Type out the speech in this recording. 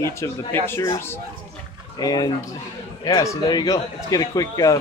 Each of the pictures. And yeah, so there you go. Let's get a quick